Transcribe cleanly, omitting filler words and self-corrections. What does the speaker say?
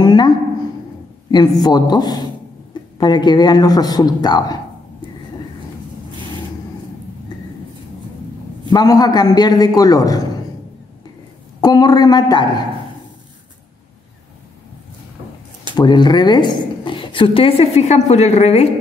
En fotos para que vean los resultados. Vamos a cambiar de color. ¿Cómo rematar? Por el revés. Si ustedes se fijan por el revés,